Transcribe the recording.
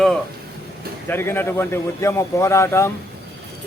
జరిగినటువంటి ఉద్యమ పోరాటం.